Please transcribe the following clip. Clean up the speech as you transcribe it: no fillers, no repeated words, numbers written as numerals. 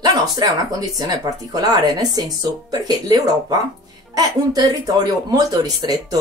La nostra è una condizione particolare, nel senso perché l'Europa è un territorio molto ristretto.